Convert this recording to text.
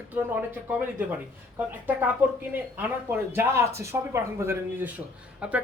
তুলনায় অনেকটা কমে দিতে পারি, কারণ একটা কাপড় কিনে আনার পরে যা আছে সবই পাঠান বাজারের নিজস্ব। আপনি।